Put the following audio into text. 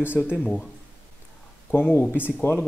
O seu temor. Como o psicólogo.